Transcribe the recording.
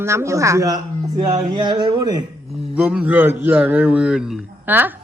น้ำอยู่ค่ะ เสือเฮียเลยพวกนี่ ผมถอดยางให้มือนี่ ฮะ